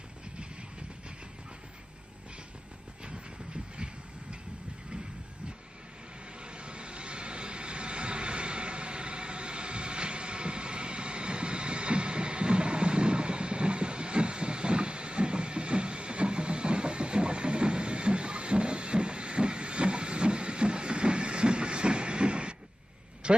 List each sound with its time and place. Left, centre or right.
3.7 s vehicle: right
6.4 s vehicle: right
23.2 s a sound: right